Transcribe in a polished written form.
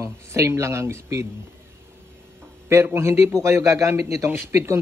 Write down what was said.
Same lang ang speed. Pero kung hindi po kayo gagamit nitong speed.